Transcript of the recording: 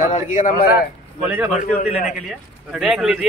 लड़की का नंबर है। कॉलेज में भर्ती उर्ती लेने के लिए देख लीजिए।